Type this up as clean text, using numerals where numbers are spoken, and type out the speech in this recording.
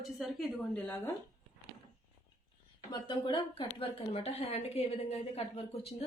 వచ్చేసరికి ఇదిగోండి ఇలాగా మొత్తం కూడా కట్ వర్క్ అనమాట. హ్యాండ్కి ఏ విధంగా అయితే కట్ వర్క్ వచ్చిందో.